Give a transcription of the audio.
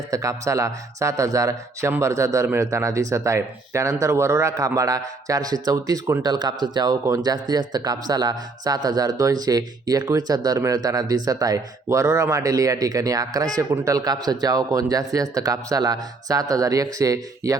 जास्त कापसाला 7100चा दर मिळताना दिसत आहे. त्यानंतर वरोरा खांबाडा 434 क्विंटल कापसाची आवक होऊन जास्तीत जास्त कापसाला 7221चा दर मिळताना दिसत आहे. वरोरा माडेली या ठिकाणी 1100 क्विंटल कापसाची आवक होऊन जास्तीत जास्त कापसाला 7100.